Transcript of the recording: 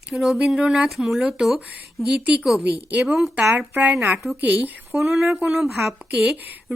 রবীন্দ্রনাথ মূলত গীতিকবি এবং তার প্রায় নাটকেই কোনো না কোনো ভাবকে।